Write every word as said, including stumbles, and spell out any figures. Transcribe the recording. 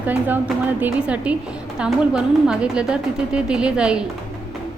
ठिकाणी जाऊन तुम्हाला देवीसाठी तांबूल बनवून मागितलं तर तिथे ते दिले जाईल.